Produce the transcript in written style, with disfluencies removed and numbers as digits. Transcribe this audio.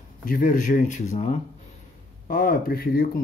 Divergentes, né? Ah, eu preferia com